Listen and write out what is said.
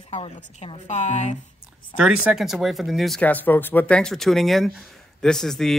Howard looks at camera 5. 30 seconds away from the newscast, folks. Well, thanks for tuning in. This is the